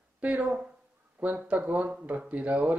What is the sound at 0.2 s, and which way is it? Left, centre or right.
Speech, right.